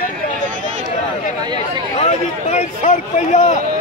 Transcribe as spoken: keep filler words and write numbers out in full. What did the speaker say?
हाँ जी पाँच सौ रुपया।